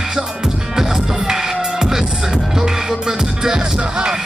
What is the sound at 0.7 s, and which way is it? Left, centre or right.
Music, centre.